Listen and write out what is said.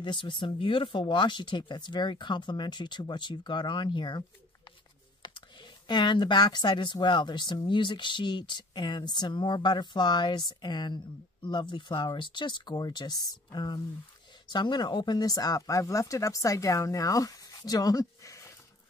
This with some beautiful washi tape that's very complementary to what you've got on here. And the back side as well. There's some music sheet and some more butterflies and lovely flowers. Just gorgeous. So I'm going to open this up. I've left it upside down now, Joan.